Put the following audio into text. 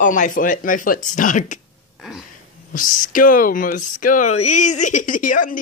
Oh, my foot. My foot's stuck. Let's go, let's go. Easy, the.